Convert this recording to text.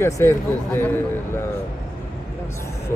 Hacer desde la